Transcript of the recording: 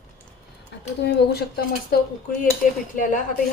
आता तुम्ही बघू शकता मस्त उकळी येते पिठल्याला. आता ह्या